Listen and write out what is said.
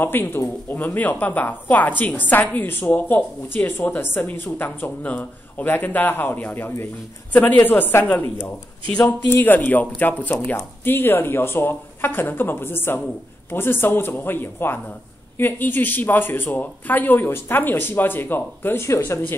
病毒我们没有办法划进三域说或五界说的生命树当中呢？我们来跟大家好好聊聊原因。这边列出了三个理由，其中第一个理由比较不重要。第一个理由说，它可能根本不是生物，不是生物怎么会演化呢？因为依据细胞学说，它没有细胞结构，可是却有象征现。